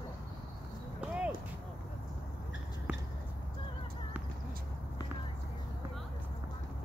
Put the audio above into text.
Go!